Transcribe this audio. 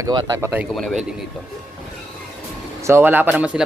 Gawa tayo, patayin ko muna yung welding dito. So wala pa naman sila.